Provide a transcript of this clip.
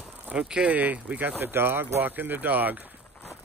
Okay, we got the dog walking the dog.